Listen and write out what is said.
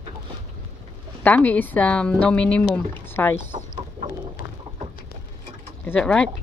Tommy is no minimum size. Is that right?